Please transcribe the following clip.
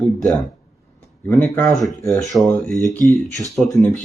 Будь-де. І вони кажуть, що які частоти необхідні.